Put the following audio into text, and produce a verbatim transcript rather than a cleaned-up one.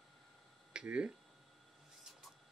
Okay.